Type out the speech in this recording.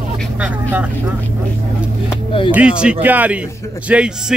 Geechi Gotti, JC.